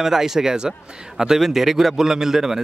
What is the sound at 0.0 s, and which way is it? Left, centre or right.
A man's voice, centre.